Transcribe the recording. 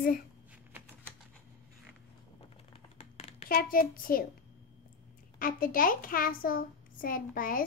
Chapter 2. At the Dark Castle, said Buzz.